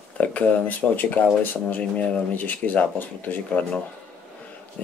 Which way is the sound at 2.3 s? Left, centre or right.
Left.